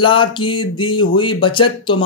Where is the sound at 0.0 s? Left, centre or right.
Centre.